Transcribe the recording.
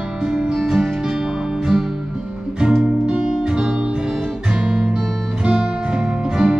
(no speech)